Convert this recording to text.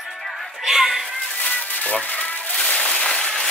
Wow.